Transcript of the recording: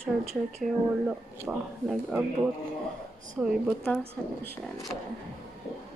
Charger kay wala pa nag-abot. So ibutang sa na siya.